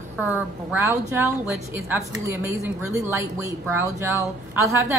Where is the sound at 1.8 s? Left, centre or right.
Centre.